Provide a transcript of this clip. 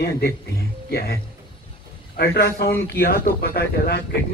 हैं, देखते हैं क्या है। अल्ट्रासाउंड किया तो पता चला किडनी।